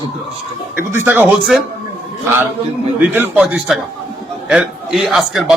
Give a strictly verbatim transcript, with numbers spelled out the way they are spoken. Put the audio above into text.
একত্রিশ টাকা হোলসেল আর রিটেল পঁয়ত্রিশ টাকা। এর এই আজকের।